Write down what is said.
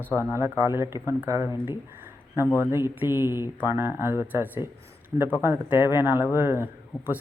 So அதனால் காலையில் டிஃபனுக்காக வேண்டி நம்ம வந்து இட்லி பானை அது வச்சாச்சு. இந்த பக்கம் அதுக்கு தேவையான அளவு உப்பு.